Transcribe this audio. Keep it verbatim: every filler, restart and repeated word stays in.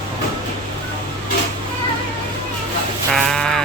ไป